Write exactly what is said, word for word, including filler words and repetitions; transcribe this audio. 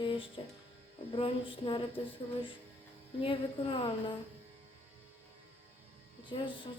Jeszcze obronić Narę to jest chyba już niewykonalne. Chociaż.